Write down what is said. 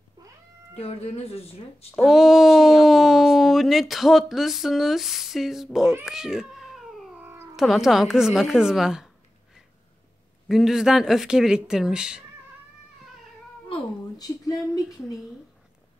Gördüğünüz üzere. Oo, ne tatlısınız siz bak. Tamam tamam, kızma kızma. Gündüzden öfke biriktirmiş. Oo, çitlenmek ne?